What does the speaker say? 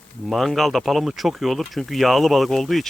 Mangalda palamut çok iyi olur çünkü yağlı balık olduğu için.